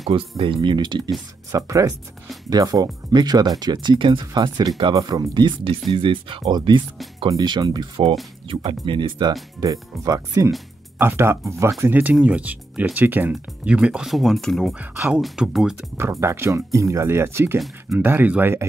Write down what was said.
Because the immunity is suppressed. Therefore, make sure that your chickens first recover from these diseases or this condition before you administer the vaccine. After vaccinating your chicken, you may also want to know how to boost production in your layer chicken. And that is why I